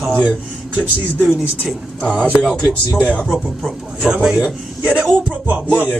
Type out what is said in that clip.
Yeah. Clipsy's doing his thing. Ah, I big up Clipsy there. Proper, proper. You know what I mean? Yeah? Yeah, they're all proper. But Yeah,